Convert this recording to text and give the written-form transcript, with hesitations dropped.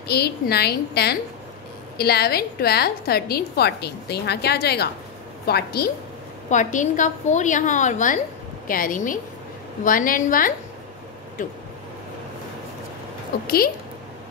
8 9 10 11 12 13 14। तो यहाँ क्या आ जाएगा? 14। 14 का 4 यहाँ और 1 कैरी में, 1 and 1 2। Okay.